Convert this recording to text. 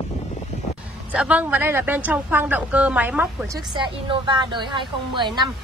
Dạ vâng, và đây là bên trong khoang động cơ máy móc của chiếc xe Innova đời 2015.